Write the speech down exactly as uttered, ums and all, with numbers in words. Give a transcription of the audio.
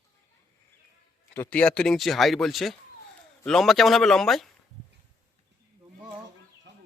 তো তিয়াত্তর ইঞ্চি হাইট বলছে। লম্বা কেমন হবে লম্বায়?